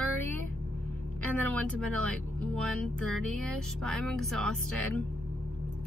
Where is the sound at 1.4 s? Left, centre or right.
Centre.